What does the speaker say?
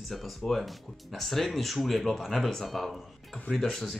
Se po svoje. Na srednji šoli je bilo pa najbolj zabavno. Ko prideš skozi.